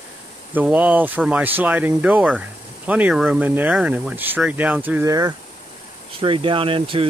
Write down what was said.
The wall for my sliding door. Plenty of room in there, and it went straight down through there, straight down into